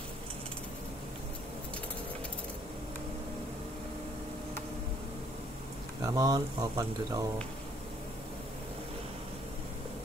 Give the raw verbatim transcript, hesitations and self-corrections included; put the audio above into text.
Come on, open the door.